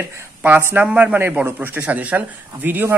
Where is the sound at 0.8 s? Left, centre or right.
Centre.